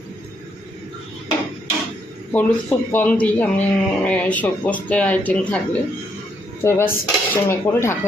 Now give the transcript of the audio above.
হলুদ খুব কম দিই আমি সব পোস্তের আইটেম থাকলে। তো এবার সিমে করে ঢাকা।